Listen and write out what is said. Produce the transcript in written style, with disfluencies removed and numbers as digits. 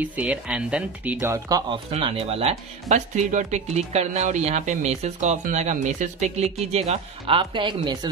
Share and then 3 dot का option आने वाला है। बस 3 डॉट पे क्लिक करना है और यहाँ पे मैसेज का ऑप्शन आएगा, मैसेज पे क्लिक कीजिएगा, आपका एक मैसेज।